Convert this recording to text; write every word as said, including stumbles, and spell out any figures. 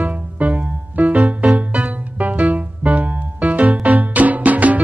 (no speech)